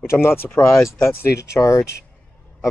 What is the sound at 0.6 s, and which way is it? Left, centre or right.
Speech, left.